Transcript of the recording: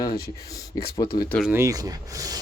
Чи експлуатують, теж не їхня.